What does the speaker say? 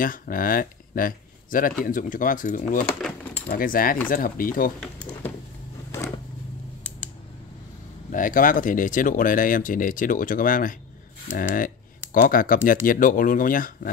Nhá. Đấy, đây, rất là tiện dụng cho các bác sử dụng luôn. Và cái giá thì rất hợp lý thôi. Đấy, các bác có thể để chế độ này, đây em chỉ để chế độ cho các bác này. Đấy, có cả cập nhật nhiệt độ luôn các bác nhá.